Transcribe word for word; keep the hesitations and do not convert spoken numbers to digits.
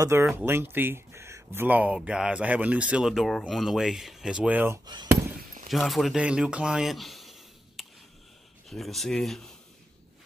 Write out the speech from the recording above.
Another lengthy vlog, guys. I have a new Silodor on the way as well. Job for today, new client. So you can see.